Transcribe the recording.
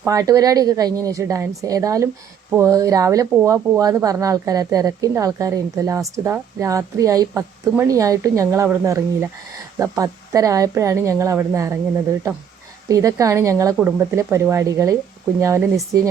പാട്ട് പരിപാടിയൊക്കെ കഴിഞ്ഞതിന് ശേഷം ഡാൻസ്. ഏതായാലും രാവിലെ പോവാന്ന് പറഞ്ഞ ആൾക്കാരെ, തിരക്കിന്റെ ആൾക്കാരെ എനിക്ക് ലാസ്റ്റ് ഇതാ രാത്രിയായി 10 മണിയായിട്ടും ഞങ്ങൾ അവിടെ നിന്ന് ഇറങ്ങിയില്ല. ഇതാ 10:30 ആയപ്പോഴാണ് ഞങ്ങൾ അവിടെ നിന്ന് ഇറങ്ങുന്നത് കേട്ടോ. അപ്പോൾ ഇതൊക്കെയാണ് ഞങ്ങളെ കുടുംബത്തിലെ പരിപാടികൾ. കുഞ്ഞാവന്റെ നിശ്ചയം.